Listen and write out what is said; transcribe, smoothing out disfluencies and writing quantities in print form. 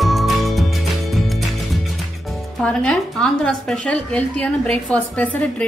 பாருங்க, ஆந்திரா ஸ்பெஷல் ஹெல்த்தியான பிரேக்ஃபாஸ்ட் பெசரட்.